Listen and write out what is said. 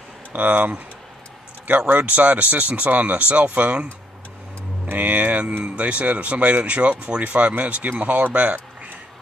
Got roadside assistance on the cell phone, and they said if somebody doesn't show up in 45 minutes, give them a holler back.